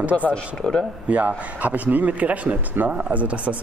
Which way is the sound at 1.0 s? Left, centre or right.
Right.